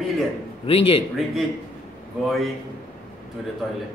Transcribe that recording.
Billion ringgit. Ringgit going to the toilet.